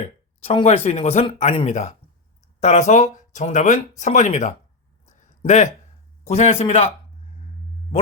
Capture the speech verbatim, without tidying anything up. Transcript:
청구할 수 있는 것은 아닙니다. 따라서 정답은 삼 번입니다. 네, 고생했습니다.